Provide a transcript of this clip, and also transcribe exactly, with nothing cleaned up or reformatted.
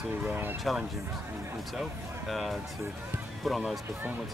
To uh, challenge him, himself, uh, to put on those performances.